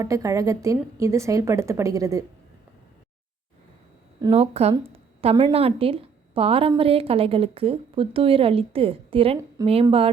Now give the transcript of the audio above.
கழகத்தின் இது செயல்படுத்தப்படுகிறது. நோக்கம்: தமிழ்நாட்டில் பாரம்பரிய கலைகளுக்கு புத்துயிர் அளித்து திறன் மேம்பாடு.